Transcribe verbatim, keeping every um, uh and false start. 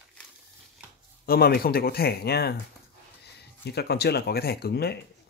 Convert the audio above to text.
Ơ mà mình không thể có thẻ nha. Như các con trước là có cái thẻ cứng đấy.